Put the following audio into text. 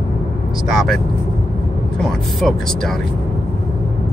Stop it. Come on, focus, Dottie.